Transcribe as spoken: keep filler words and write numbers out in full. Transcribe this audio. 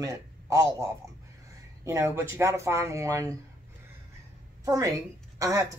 All of them. You know, but you gotta find one. For me, I have to